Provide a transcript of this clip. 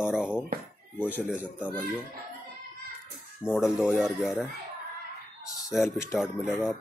रहा हो वो इसे ले सकता है भाइयों। Model 2011, self start मिलेगा।